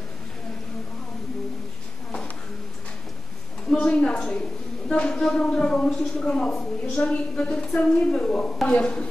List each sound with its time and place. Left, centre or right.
3.8 s a woman's voice: centre